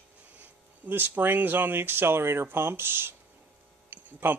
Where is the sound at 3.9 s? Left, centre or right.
Right.